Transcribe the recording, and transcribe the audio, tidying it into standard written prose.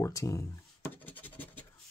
14.